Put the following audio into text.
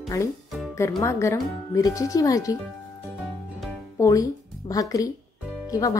आणि गरमागरम मिरचीची भाजी, पोळी, भाकरी किंवा.